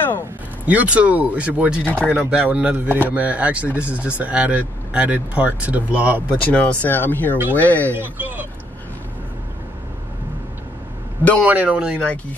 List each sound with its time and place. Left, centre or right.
0.7 s speech: centre
1.9 s speech: centre
2.1 s speech: centre
6.4 s speech: centre
7.9 s speech: right
11.4 s speech: centre